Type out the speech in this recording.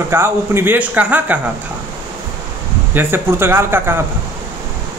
का उपनिवेश कहाँ कहाँ था? जैसे पुर्तगाल का कहाँ था?